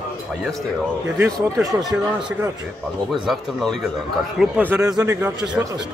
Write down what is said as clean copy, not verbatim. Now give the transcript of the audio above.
Pa jeste ovo. Jedinstvo otišlo s 11 igrača. Pa ovo je zahtevna liga, da vam kažem. Klupa za rezervni igrače.